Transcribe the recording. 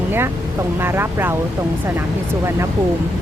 เนี้ยตรงมารับเราตรงสนามบินสุวรรณภูมิ